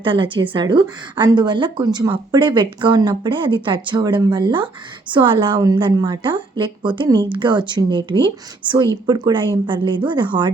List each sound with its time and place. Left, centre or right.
0.0 s speech: centre